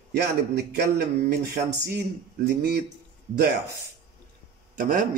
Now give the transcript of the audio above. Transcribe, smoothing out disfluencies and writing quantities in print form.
يعني بنتكلم من 50 ل 100 ضعف. تمام؟